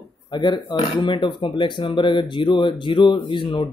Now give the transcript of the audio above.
अगर argument of complex number अगर zero है, zero is not.